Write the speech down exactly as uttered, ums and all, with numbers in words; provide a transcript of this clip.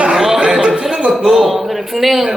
네, 좀 푸는 것도 어, 그래 국내.